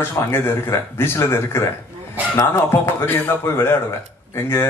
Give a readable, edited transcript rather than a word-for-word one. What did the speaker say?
வருஷமா அங்கே தான் இருக்கிறேன், பீச்சில் தான் இருக்கிறேன். நானும் அப்பப்போ வெளியே இருந்தா போய் விளையாடுவேன். எங்கே?